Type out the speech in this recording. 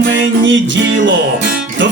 Мені діло до.